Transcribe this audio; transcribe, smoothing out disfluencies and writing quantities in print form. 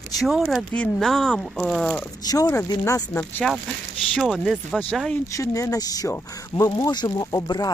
Вчора він нас навчав, що, незважаючи ні на що, ми можемо обрати.